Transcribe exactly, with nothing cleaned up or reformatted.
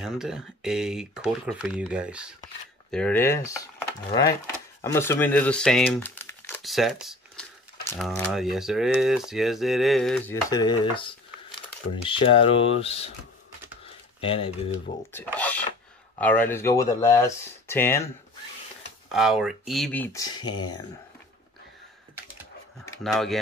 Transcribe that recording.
And a code card for you guys. There it is. All right. I'm assuming they're the same sets. Uh, yes, there is. Yes, it is. Yes, it is. Burning Shadows and a Vivid Voltage. All right, let's go with the last ten. Our E V ten. Now again,